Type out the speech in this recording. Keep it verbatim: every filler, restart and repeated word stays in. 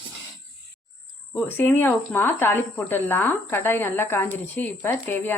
சேமியா உப்புமா தாளிப்பு போட்டுடலாம். கடாய் நல்லா காஞ்சிருச்சு. இப்போ தேவையான